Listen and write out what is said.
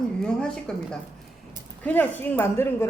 유용하실 겁니다. 그냥 씩 만드는 거.